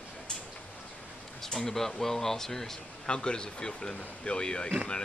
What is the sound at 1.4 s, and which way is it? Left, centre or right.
Speech, centre.